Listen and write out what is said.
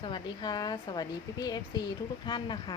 สวัสดีค่ะ สวัสดีพี่พี่ FC ทุกท่านนะคะ